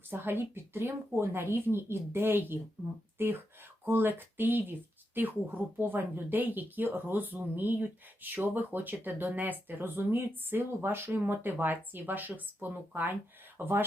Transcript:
Взагалі підтримку на рівні ідеї тих колективів, тих угруповань людей, які розуміють, що ви хочете донести, розуміють силу вашої мотивації, ваших спонукань,